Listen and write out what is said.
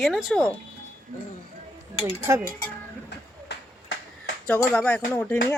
এনেছো? দই খাবে? জগর বাবা এখনো ওঠেনি।